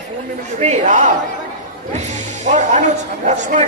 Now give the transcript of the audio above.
श्री राम और अनुज लक्ष्मण।